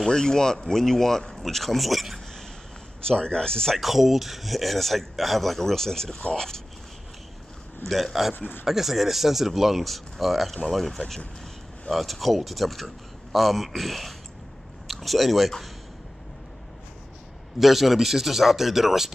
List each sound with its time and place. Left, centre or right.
0.1 s speech: centre
3.1 s speech: centre
3.7 s speech: centre
7.8 s speech: centre
8.4 s speech: left
8.6 s speech: centre
17.6 s speech: centre